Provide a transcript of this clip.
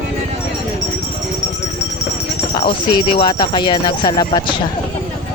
Paos si Diwata kaya nagsalabat siya.